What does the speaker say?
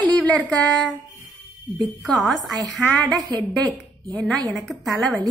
லீவ்ல இருக்க? Because I had a headache. ஏன்னா எனக்கு தலைவலி.